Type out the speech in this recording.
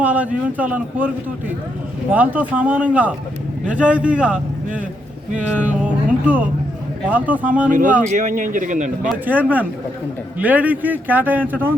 అలా జీవించాలని కోరికతోటి వాళ్ళతో సమానంగా నిజాయితీగా ఉంటూ వాళ్ళతో సమానంగా ఏం అన్యాయం జరిగిందండి? చైర్మన్ లేడీకి కేటాయించడం.